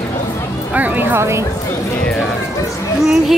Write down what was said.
Aren't we, Javi? Yeah. He